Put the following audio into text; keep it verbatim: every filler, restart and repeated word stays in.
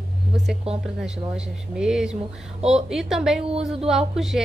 que você compra nas lojas mesmo, ou, e também o uso do álcool gel.